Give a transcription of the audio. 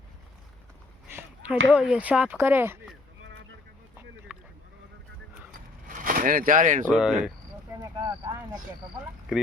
હા, જો એ સાફ કરે. એને ચારે એને.